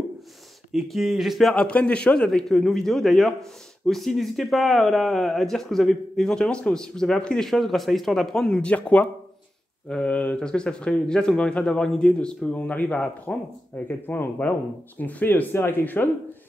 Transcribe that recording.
Et qui, j'espère, apprennent des choses avec nos vidéos. D'ailleurs, aussi, n'hésitez pas, voilà, à dire ce que vous avez éventuellement, si vous avez appris des choses grâce à Histoire d'apprendre, nous dire quoi. Parce que ça ferait, déjà, ça nous permettra d'avoir une idée de ce qu'on arrive à apprendre, à quel point, voilà, ce qu'on fait sert à quelque chose.